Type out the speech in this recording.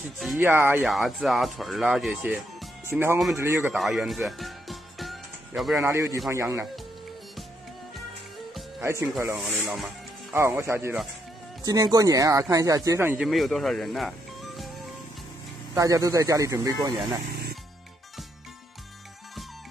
鸡啊、鸭子啊、兔儿啊这些。幸好我们这里有个大院子，要不然哪里有地方养呢？太勤快了，我的老妈。啊，我下去了。今天过年啊，看一下街上已经没有多少人了，大家都在家里准备过年了。